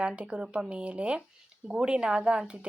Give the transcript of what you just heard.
ಗ್ರಾಂಥಿಕ ರೂಪ ಮೇಲೆ ಗೂಡಿನಾಗ ಅಂತಿದೆ.